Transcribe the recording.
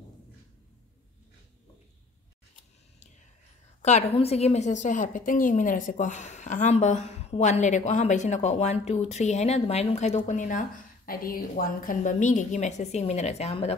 ꯀꯥꯔꯠ ꯑꯍꯨꯝꯁꯤꯒꯤ ꯃꯦꯁꯦꯖꯁꯦ ꯍꯥꯏꯐꯦꯠꯇꯪ ꯌꯦꯡꯃꯤꯟꯅꯔꯁꯦꯀꯣ. ꯑꯍꯥꯟꯕ 1 ꯂꯩꯔꯦꯀꯣ. ꯑꯍꯥꯟꯕꯩꯁꯤꯅꯀꯣ 1 2 3 ꯍꯥꯏꯅ ꯑꯗꯨꯃꯥꯏꯅ ꯑꯗꯨꯝ ꯈꯥꯏꯗꯣꯛꯄꯅꯤꯅ ꯍꯥꯏꯗꯤ 1 ꯈꯟꯕ ꯃꯤꯈꯩꯒꯤ ꯃꯦꯁꯦꯖ ꯌꯦꯡꯃꯤꯟꯅꯔꯁꯦ ꯑꯍꯥꯟꯕꯗ.